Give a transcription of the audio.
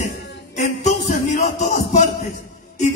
Entonces miró a todas partes y